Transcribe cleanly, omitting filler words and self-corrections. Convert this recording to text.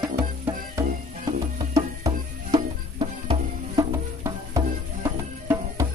(no speech)